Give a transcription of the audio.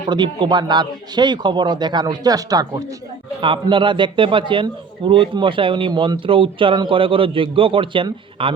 প্রদীপ কুমার নাথ, সেই খবরও দেখানোর চেষ্টা করছি। আপনারা দেখতে পাচ্ছেন পুরোহিত মশাই উনি মন্ত্র উচ্চারণ করে করে যজ্ঞ করছেন।